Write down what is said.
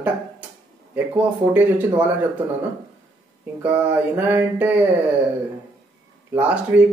అంటే ఎక్కువ ఫోటేజ్ వచ్చింది వాళ్ళని చెప్తున్నాను. ఇంకా అంటే లాస్ట్ వీక్.